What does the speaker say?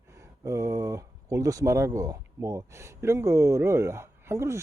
골드 스마라그 뭐 이런 거를 한 그루씩.